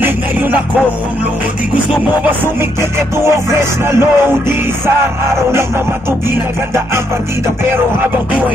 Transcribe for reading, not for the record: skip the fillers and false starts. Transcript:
Ngayon ako ang lodi. Gusto mo ba sumikip? Ito ang fresh na lodi. Isang araw lang naman to, pinaganda ang partida. Pero habang buhay.